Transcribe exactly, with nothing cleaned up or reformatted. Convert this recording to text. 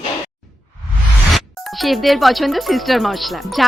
শেফদের পছন্দ সিস্টার মশলা। যা।